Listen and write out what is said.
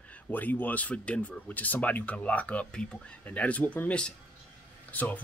What he was for Denver, which is somebody who can lock up people. And that is what we're missing. So if